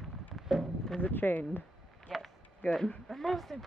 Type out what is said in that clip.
Is it chained? Yes. Good. The most important.